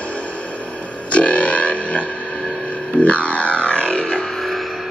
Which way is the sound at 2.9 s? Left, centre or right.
Left.